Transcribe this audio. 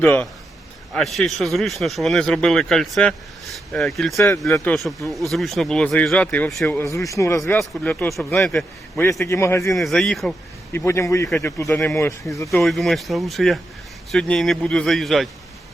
Да. А ще й що зручно, що вони зробили кільце для того, щоб зручно було заїжджати, і взагалі зручну розв'язку для того, щоб, знаєте, бо є такі магазини, заїхав і потім виїхати оттуда не можеш. І за того і думаєш, що лучше я сьогодні і не буду заїжджати.